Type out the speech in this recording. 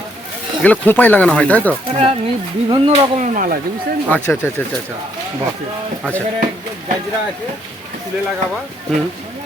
এগুলো খোঁপায় লাগানো হয়, তাই তো? বিভিন্ন রকমের মাল আছে, বুঝলেন তো? আচ্ছা আচ্ছা আচ্ছা আচ্ছা আচ্ছা, বাহ, আচ্ছা। এখানে গাজরা আছে, চুলে লাগাবা। হুম।